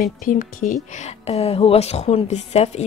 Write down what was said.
من بيمكي. هو سخون بزاف.